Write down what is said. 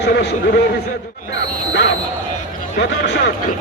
যুব অফিসের প্রথম শট।